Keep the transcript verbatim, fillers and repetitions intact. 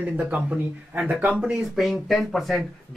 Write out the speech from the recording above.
In the company, and the company is paying ten percent.